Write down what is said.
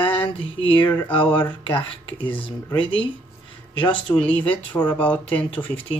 And here our kahk is ready. Just to leave it for about 10 to 15